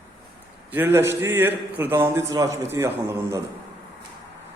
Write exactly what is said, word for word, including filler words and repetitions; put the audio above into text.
Yerləşdiyi yer Xırdalanda İcra Hakimiyyətinin yaxınlığındadır.